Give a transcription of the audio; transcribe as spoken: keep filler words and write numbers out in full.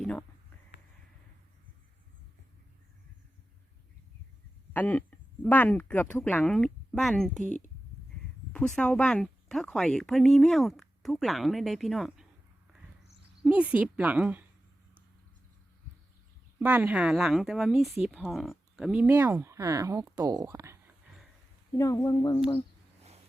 พี่น้อง อันบ้านเกือบทุกหลังบ้านที่ ผู้เช่าบ้านถ้าข่อยเพิ่นมีแมวทุกหลังเลยได้พี่น้อง มีสิบหลัง บ้านหาหลังแต่ว่ามีสิบห้อง ก็มีแมวหาหกโตวค่ะ พี่น้องเบิ่งเบิ่งเบิ่ง